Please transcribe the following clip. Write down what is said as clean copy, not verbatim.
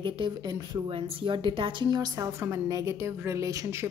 Negative influence. You're detaching yourself from a negative relationship.